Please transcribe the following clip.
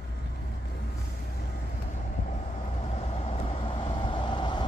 (no speech)